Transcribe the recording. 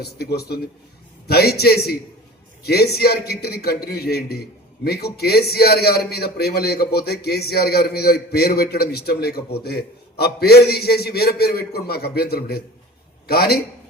పరిస్థితికి వస్తుంది. దయచేసి కేసీఆర్ కిట్ని కంటిన్యూ చేయండి. మీకు కేసీఆర్ గారి మీద ప్రేమ లేకపోతే, కేసీఆర్ గారి మీద పేరు పెట్టడం ఇష్టం లేకపోతే ఆ పేరు తీసేసి వేరే పేరు పెట్టుకోండి, మాకు అభ్యంతరం లేదు. కానీ